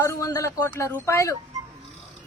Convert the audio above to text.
600 కోట్ల రూపాయలు.